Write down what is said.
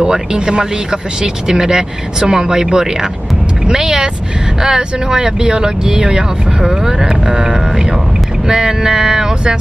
År. Inte man lika försiktig med det som man var i början. Men yes, så nu har jag biologi och jag har förhör. Ja. Men och sen.